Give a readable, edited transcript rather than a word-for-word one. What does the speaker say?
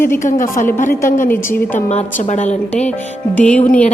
అత్యధికంగా ఫలభరితంగా నీ జీవితం మార్చబడాలంటే దేవుని.